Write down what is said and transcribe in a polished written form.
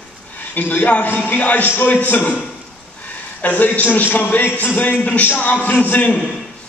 און דרכי כאש קוצים, ער זעט שוין נישט קיין וועג צו זען דעם שיין פון זון.